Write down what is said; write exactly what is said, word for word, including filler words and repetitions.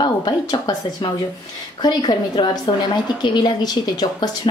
આ ઉપાય ચોક્કસ અજમાવજો. ખરેખર મિત્રો, આપ સૌને માહિતી કેવી લાગી છે તે ચોક્કસ.